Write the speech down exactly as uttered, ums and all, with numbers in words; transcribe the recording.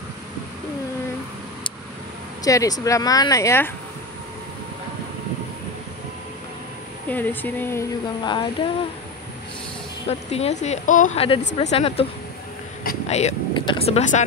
Hmm, cari sebelah mana ya? Ya di sini juga nggak ada. Sepertinya sih, oh ada di sebelah sana tuh. Ayo kita ke sebelah sana.